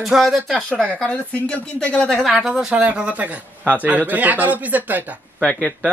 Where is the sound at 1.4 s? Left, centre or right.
Centre.